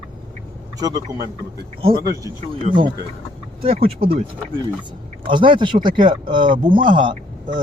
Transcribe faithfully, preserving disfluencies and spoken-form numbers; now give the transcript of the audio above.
Що документ крутить? Ну, Подожди, чого ви його ну. смикаєте? Та я хочу подивитися. Дивіться. А знаєте, що таке е, бумага?